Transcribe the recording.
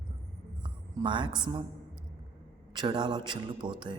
Maximum చెడు ఆలోచనలు పోతాయి.